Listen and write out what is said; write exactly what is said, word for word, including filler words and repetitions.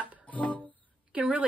You can really